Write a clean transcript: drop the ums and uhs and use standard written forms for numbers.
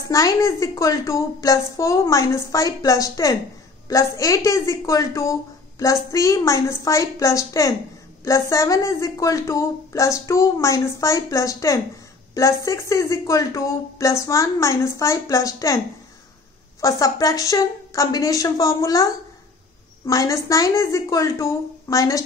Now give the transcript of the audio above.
9 is equal to plus 4 minus 5 plus 10, plus 8 is equal to plus 3 minus 5 plus 10, plus 7 is equal to plus 2 minus 5 plus 10, plus 6 is equal to plus 1 minus 5 plus 10. For subtraction, combination formula, minus 9 is equal to minus